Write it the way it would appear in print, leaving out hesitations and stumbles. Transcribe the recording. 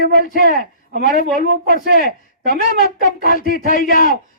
છે, અમારે બોલવું પડશે. તમે મક્કમ કાલથી થઈ જાઓ.